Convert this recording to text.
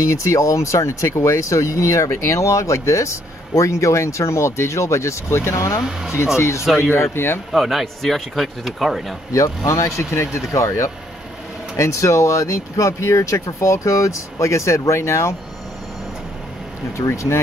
You can see all of them starting to tick away. So you can either have it analog like this, or you can go ahead and turn them all digital by just clicking on them. So you can see just reading the RPM. Oh, nice. So you're actually connected to the car right now. Yep, I'm actually connected to the car, yep. And so then you can come up here, check for fault codes. Like I said, right now, you have to reconnect.